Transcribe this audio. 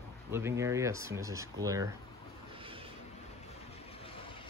Living area as soon as there's glare.